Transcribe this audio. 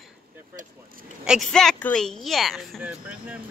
The first one. Exactly, yeah. And the first name.